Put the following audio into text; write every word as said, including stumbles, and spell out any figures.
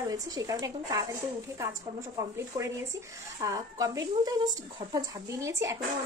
রয়েছে, সেই কারণে একদম তাড়াতাড়ি করে উঠে কাজকর্ম সব কমপ্লিট করে নিয়েছি। কমপ্লিট বলতে জাস্ট ঘরটা ঝাড় দিয়ে নিয়েছি। এখনও।